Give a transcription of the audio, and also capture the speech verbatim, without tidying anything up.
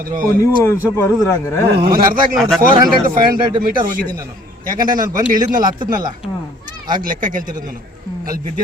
ಓ, ನೀವು ಒಂದ್ ಸ್ವಲ್ಪ ಹರಿದ್ರ ಹಂಗಾರೆ? ಒಂದು ಅರ್ಧ kilometer, four hundred to five hundred meter ಹೋಗಿದ್ದೀನಿ ನಾನು. ಯಾಕಂದ್ರೆ ನಾನು ಬಂದು ಇಳಿದ್ನಲ್ಲ, ಹತ್ತದ್ನಲ್ಲ, ಆಗ ಲೆಕ್ಕ ಕೇಳ್ತಿರೋದು ನಾನು. ಅಲ್ಲಿ ಬಿದ್ದಿರೋ.